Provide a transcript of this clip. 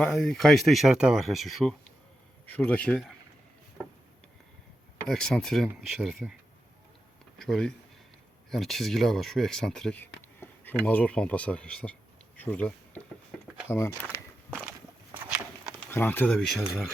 Kayışta işaretler var arkadaşlar. Şuradaki eksantrin işareti. Şöyle yani çizgiler var. Şu eksantrik. Şu mazot pompası arkadaşlar. Şurada hemen krankta da bir işaret var.